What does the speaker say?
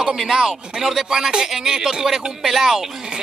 Combinado, menor de pana que en esto tú eres un pelao.